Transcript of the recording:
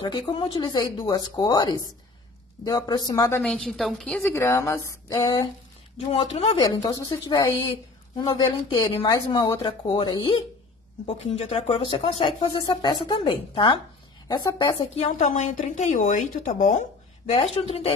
Aqui, como eu utilizei duas cores, deu aproximadamente, então, 15 gramas de um outro novelo. Então, se você tiver aí um novelo inteiro e mais uma outra cor aí, um pouquinho de outra cor, você consegue fazer essa peça também, tá? Essa peça aqui é um tamanho 38, tá bom? Veste um 38.